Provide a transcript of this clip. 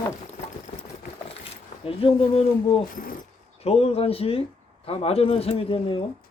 이 정도면은 뭐 겨울 간식 다 마련한 셈이 됐네요.